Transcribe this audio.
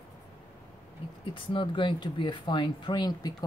It's not going to be a fine print because